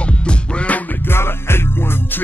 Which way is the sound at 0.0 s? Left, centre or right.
Left.